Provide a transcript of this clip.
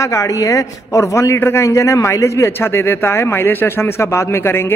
गाड़ी है और 1 लीटर का इंजन है, माइलेज भी अच्छा दे देता है। माइलेज टेस्ट हम इसका बाद में करेंगे।